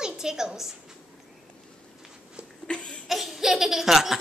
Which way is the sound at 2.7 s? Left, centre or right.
Left.